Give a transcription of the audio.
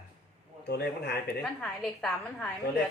ตัวเลขมันหายไปเด้ มันหาย เลข 3 มันหาย มันเหลือ